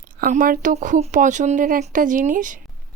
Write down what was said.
আমার তো খুব পছন্দের একটা জিনিস।